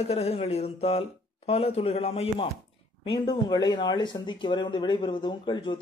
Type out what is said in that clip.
கிரகங்கள் இருந்தால் பல தொழில்கள் அமையுமாம். மீண்டும் உங்களை நாளை சந்திக்க வரை வந்து விடைபெறுவது உங்கள் ஜோதி.